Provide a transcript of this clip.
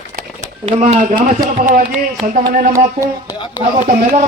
ನಮ್ಮ ಗ್ರಾಮಸ್ಥರ ಪರವಾಗಿ, ಸ್ವಂತ ಮನೆ ನಮ್ಮ ಹಕ್ಕು ಹಾಗೂ ತಮ್ಮೆಲ್ಲರ.